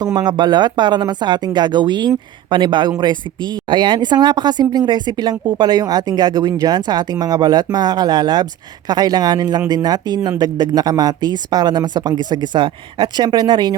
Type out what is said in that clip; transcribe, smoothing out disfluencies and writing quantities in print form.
Itong mga balat para naman sa ating gagawing panibagong recipe. Ayan, isang napakasimpleng recipe lang po pala yung ating gagawin dyan sa ating mga balat, mga kalalabs. Kakailanganin lang din natin ng dagdag na kamatis para naman sa panggisa-gisa. At syempre na rin